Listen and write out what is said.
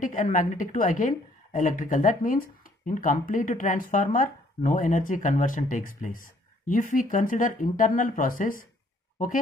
And magnetic to again electrical. That means in complete transformer no energy conversion takes place. If we consider internal process, okay.